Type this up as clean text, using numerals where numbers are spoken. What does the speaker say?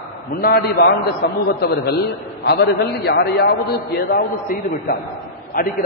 முன்னாடி வாழ்ந்த சமூகத்தவர்கள் அவர்கள் யாரையாவது ஏதாவது செய்து விட்டால் அடிக்கிற.